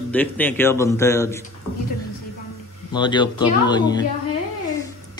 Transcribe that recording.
देखते हैं क्या बनता है आज। ये तो नहीं सही बन। आज आप काबू आई हैं।